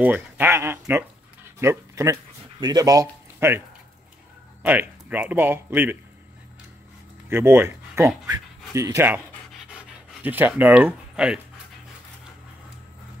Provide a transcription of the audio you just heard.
Boy. Nope. Nope. Come here. Leave that ball. Hey. Hey, drop the ball. Leave it. Good boy. Come on. Get your towel. Get your towel. No. Hey.